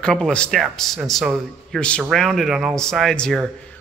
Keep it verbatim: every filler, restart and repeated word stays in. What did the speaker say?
Couple of steps, and so you're surrounded on all sides here.